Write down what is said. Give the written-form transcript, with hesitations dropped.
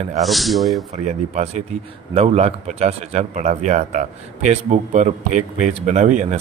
અને આરોપીઓએ ફરિયાદી પાસેથી 9,50,000 પડાવ્યા હતા. ફેસબુક પર ફેક પેજ બનાવી અને